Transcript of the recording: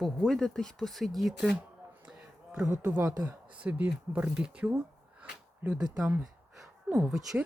Погойдатись, посидіти, приготувати собі барбекю. Люди там, ну, вечерю.